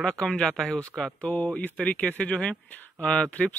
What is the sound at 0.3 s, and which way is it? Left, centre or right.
Speech, centre.